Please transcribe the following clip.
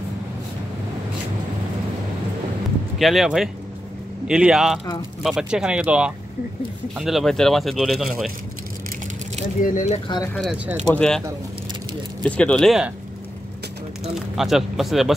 क्या लिया भाई? ये लिया? हाँ। बच्चे खाने के तो अंदर भाई तेरे पास से दो ले तो ले भाई। ये ले ले, खा रहे खा रहे, अच्छा है। कौन से है? बिस्किट ले। हाँ चल बस ले बस।